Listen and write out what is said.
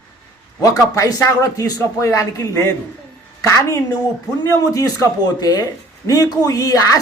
ఒక పైసా కూడా తీసుకుపోయేదానికి లేదు. కానీ నువ్వు పుణ్యము తీసుకపోతే నీకు ఈ.